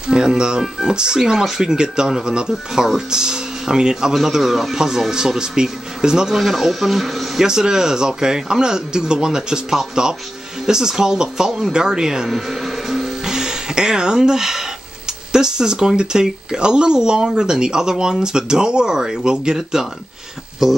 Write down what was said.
And let's see how much we can get done of another part. I mean, of another puzzle, so to speak. Is another one going to open? Yes, it is. Okay. I'm going to do the one that just popped up. This is called the Fountain Guardian. And this is going to take a little longer than the other ones, but don't worry, we'll get it done.